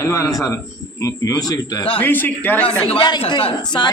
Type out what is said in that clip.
Sir music. Music director. Sir.